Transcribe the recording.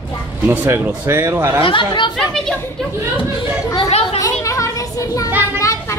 No ser groseros, Aranza. Profe, yo. Profe, es mejor decir la verdad para